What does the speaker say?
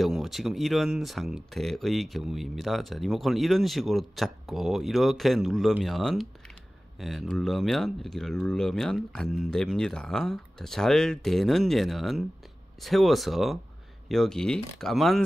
경우, 지금 이런 상태의 경우입니다. 자, 리모컨을 이런 식으로 잡고 이렇게 누르면, 여기를 누르면 안 됩니다. 자, 잘 되는 얘는 세워서 여기 까만